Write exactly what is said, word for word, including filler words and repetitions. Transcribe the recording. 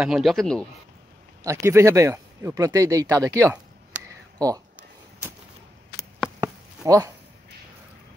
Mais mandioca de novo. Aqui, veja bem, ó. Eu plantei deitado aqui, ó. Ó. Ó.